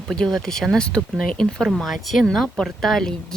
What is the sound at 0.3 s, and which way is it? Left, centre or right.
Speech, centre.